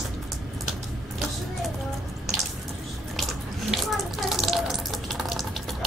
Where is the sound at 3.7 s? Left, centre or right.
Centre.